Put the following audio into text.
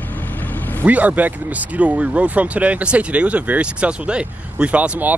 We are back at the Mosquito where we rode from today. I say today was a very successful day. We found some off.